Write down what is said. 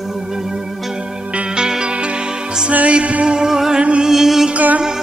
Rơi buồn con.